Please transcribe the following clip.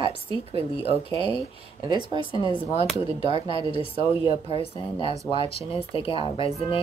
Secretly, okay? And this person is going through the dark night of the soul. Your person that's watching this, take it how it resonates.